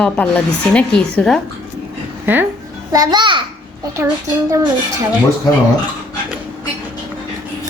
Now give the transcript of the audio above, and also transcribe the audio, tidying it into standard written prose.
পাল্লা দিছি না কি সুরা? হ্যাঁ। বাবা, এটা আমি তিনটা মরিচ খাবো। মরিচ খাবো না।